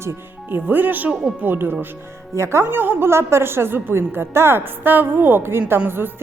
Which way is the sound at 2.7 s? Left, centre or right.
Right.